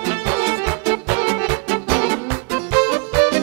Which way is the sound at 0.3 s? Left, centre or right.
Right.